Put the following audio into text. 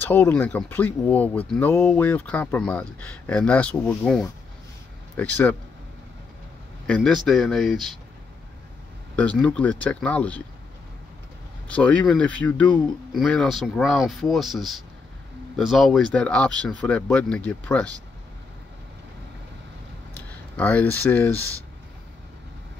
Total and complete war with no way of compromising. And that's what we're going. Except in this day and age, there's nuclear technology. So even if you do win on some ground forces, there's always that option for that button to get pressed. All right, it says,